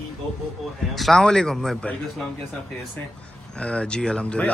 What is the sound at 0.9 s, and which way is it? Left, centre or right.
Speech, centre.